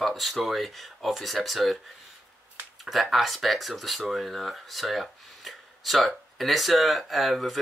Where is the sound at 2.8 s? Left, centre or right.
Centre.